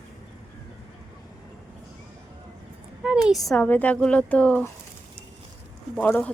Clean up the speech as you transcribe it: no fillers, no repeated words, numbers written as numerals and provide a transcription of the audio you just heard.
আর এই সবেদাগুলো তো বড়।